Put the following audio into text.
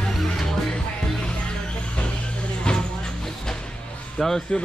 That was super.